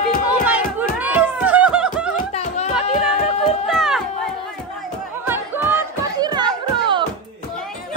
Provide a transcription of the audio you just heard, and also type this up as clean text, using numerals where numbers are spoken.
Oh my goodness. कति राम्रो kurta. Oh my God, कति राम्रो।